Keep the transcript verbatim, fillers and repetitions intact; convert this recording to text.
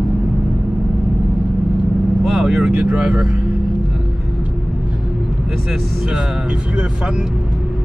Wow, you're a good driver. Uh, This is uh, If, if you have fun.